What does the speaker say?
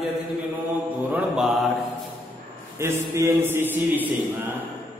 વિદ્યાર્થી બહેનો, ધોરણ 12 SPNCC વિષયમાં.